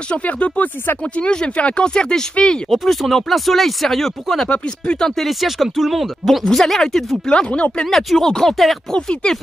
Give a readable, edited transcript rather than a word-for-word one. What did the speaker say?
Sans faire de peau, si ça continue, je vais me faire un cancer des chevilles. En plus, on est en plein soleil, sérieux. Pourquoi on n'a pas pris ce putain de télésiège comme tout le monde? Bon, vous allez arrêter de vous plaindre, on est en pleine nature, au grand air, profitez.